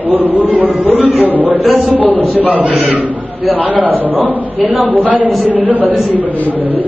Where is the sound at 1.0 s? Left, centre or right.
Right.